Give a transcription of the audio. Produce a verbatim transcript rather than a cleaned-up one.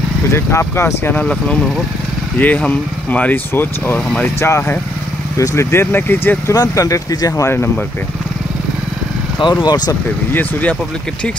Project आपका आशियाना लखनऊ में हो, ये हम हमारी सोच और हमारी चाह है। तो इसलिए देर न कीजिए, तुरंत कांटेक्ट कीजिए हमारे नंबर पे और व्हाट्सएप पे भी। ये सूर्या पब्लिक के ठीक।